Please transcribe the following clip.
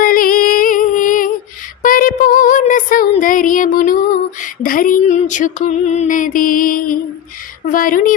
వలె పరిపూర్ణ సౌందర్యమును ధరించుకున్నది. వరుని.